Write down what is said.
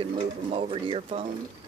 Can move them over to your phone.